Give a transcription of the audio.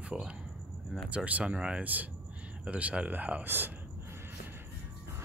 And that's our sunrise, other side of the house.